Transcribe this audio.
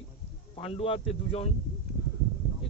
পান্ডুয়াতে দুজন।